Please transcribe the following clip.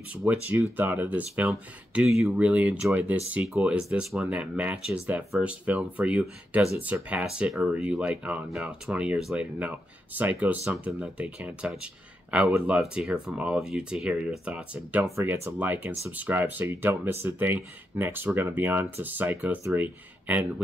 What you thought of this film. Do you really enjoy this sequel? Is this one that matches that first film for you? Does it surpass it? Or are you like, oh no, 20 years later, no. Psycho's something that they can't touch. I would love to hear from all of you, to hear your thoughts. And don't forget to like and subscribe so you don't miss a thing. Next, we're going to be on to Psycho 3. And